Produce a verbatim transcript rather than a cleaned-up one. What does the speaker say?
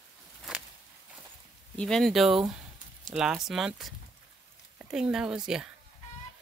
Even though last month, I think that was, yeah.